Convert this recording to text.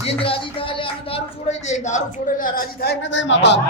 જીંદ રાજી થાય એટલે આને દારૂ છોડાઈ દે, દારૂ છોડે એટલે આ રાજી થાય કે ના થાય મા બાપ?